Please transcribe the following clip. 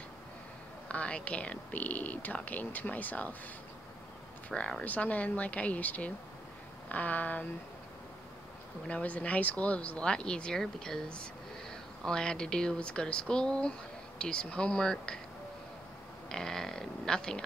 I can't be talking to myself for hours on end like I used to. When I was in high school, it was a lot easier because all I had to do was go to school, do some homework, and nothing